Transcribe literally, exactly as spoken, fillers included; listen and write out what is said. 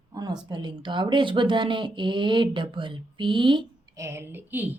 આનો સ્પેલિંગ તો આવડે જ બધાને, A double P L E.